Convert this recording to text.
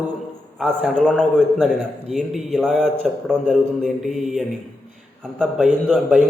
ఆ సెంటర్లో ఉన్న ఒక వ్యక్తిని అడిగిన, ఏంటి ఇలా చెప్పడం జరుగుతుంది ఏంటి అని. అంత భయం భయం.